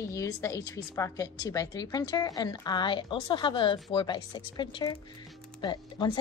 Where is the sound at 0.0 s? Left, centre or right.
Centre.